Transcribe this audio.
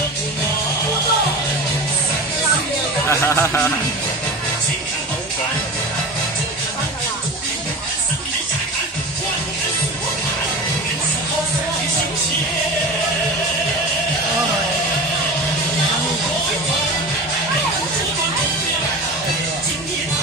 哈哈哈哈。